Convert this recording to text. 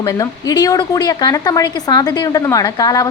എന്നും ഇടിയോടുകൂടിയ കനത്ത മഴയ്ക്ക് സാധ്യതയുണ്ടെന്നുമാണ് കാലാവസ്ഥാ.